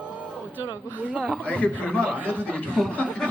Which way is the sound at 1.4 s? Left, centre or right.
Left.